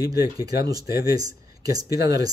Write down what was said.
Que crean ustedes que aspiran a